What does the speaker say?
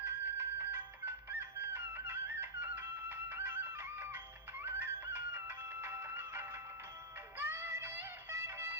(no speech)